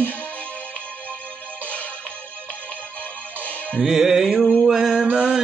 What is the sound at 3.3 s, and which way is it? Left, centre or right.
Music, left.